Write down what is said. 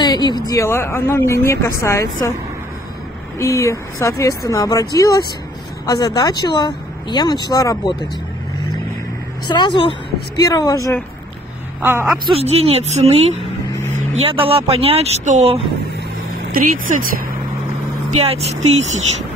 Их дело, оно меня не касается. И, соответственно, обратилась, озадачила, и я начала работать. Сразу с первого же обсуждения цены я дала понять, что 35 тысяч.